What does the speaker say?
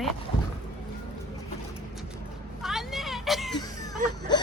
Anne!